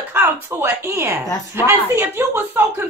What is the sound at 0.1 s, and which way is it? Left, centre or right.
A woman's voice, right.